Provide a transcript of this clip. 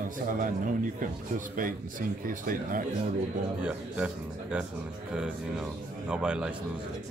On the sideline, knowing you couldn't participate and seeing K-State not go to a bowl. Yeah, definitely, because, you know, nobody likes losing.